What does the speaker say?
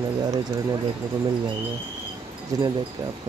नज़ारे झरने देखने को मिल जाएंगे, जिन्हें देख के आपका।